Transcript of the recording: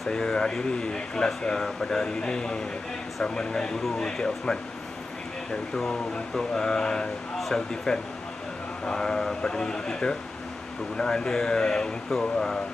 Saya hadiri kelas pada hari ini bersama dengan guru Cik Osman, iaitu untuk self defense pada diri kita. Kegunaan dia untuk